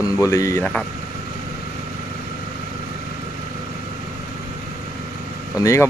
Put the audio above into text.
ลบุรีนะครับ วันนี้ข